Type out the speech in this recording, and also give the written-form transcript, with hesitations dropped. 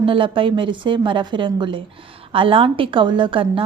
కన్నులపై మెరిసే మరఫిరంగులే. అలాంటి కవుల కన్నా.